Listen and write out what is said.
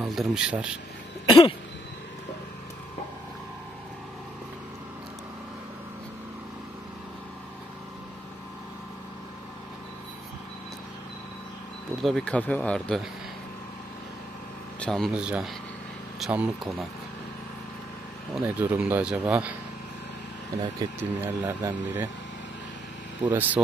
Kaldırmışlar. Burada bir kafe vardı. Çamlıca, Çamlı Konak. O ne durumda acaba? Merak ettiğim yerlerden biri. Burası.